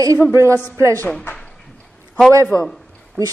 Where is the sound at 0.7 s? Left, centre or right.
Right.